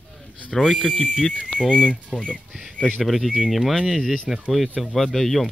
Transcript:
Стройка кипит полным ходом. Так что обратите внимание, здесь находится водоем.